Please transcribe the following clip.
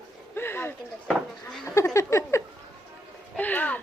เรากินแต่เส้นนะคะกับกุ้ง แต่ก็